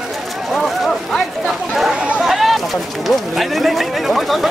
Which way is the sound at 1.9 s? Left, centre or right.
Centre.